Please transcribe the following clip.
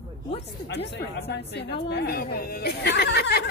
What's the difference? I said, how long do you have?